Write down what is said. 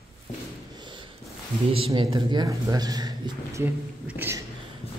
5 metrga 1, 2, 3.